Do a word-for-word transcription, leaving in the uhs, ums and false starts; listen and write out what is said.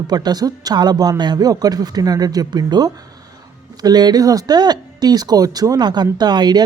దుపట్టాస్ చాలా బాగున్నాయి అవి. ఒక్కటి ఫిఫ్టీన్ హండ్రెడ్ చెప్పిండు. లేడీస్ వస్తే తీసుకోవచ్చు, నాకు అంత ఐడియా.